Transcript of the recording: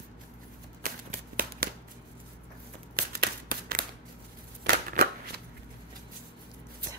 자,